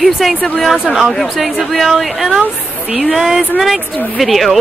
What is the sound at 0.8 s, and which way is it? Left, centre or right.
Speech, centre.